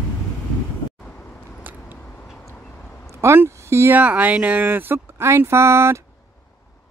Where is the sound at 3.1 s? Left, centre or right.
Right.